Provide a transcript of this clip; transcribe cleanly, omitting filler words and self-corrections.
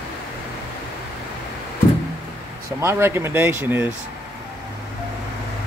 So my recommendation is